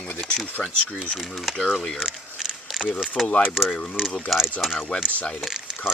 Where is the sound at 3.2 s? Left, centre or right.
Left.